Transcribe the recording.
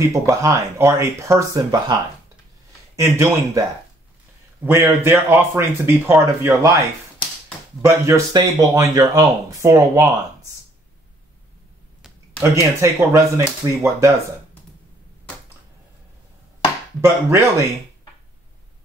People behind or a person behind in doing that, where they're offering to be part of your life, but you're stable on your own. Four of Wands. Again, take what resonates, leave what doesn't. But really,